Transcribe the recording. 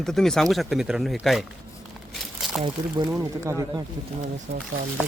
तर तुम्ही सांगू शकता मित्रांनो, हे काय आहे? काहीतरी बनवून इथं कावी काढतो तुम्हाला असा अंदाज.